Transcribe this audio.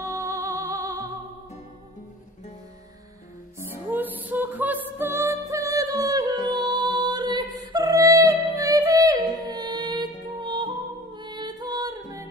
Sul suo costante dolore regna e diletto il tormento.